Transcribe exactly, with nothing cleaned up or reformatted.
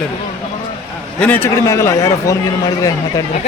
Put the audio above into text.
ಏನು ಹೆಚ್ಚು ಕಡಿಮೆ ಆಗಲ್ಲ. ಯಾರೋ ಫೋನ್ ಗೀನ್ ಮಾಡಿದ್ರೆ, ಮಾತಾಡಿದ್ರೆ.